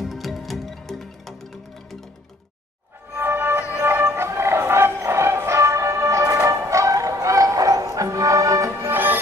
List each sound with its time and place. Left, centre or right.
0.0 s music: centre
3.2 s music: right
8.9 s music: right